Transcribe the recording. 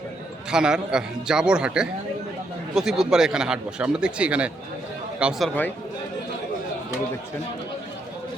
থানার জাবরহাটে প্রতি বুধবার এখানে হাট বসে। আমরা দেখছি এখানে কাউসার ভাই গরু দেখছেন।